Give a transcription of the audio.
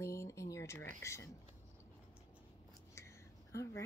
Lean in your direction. All right.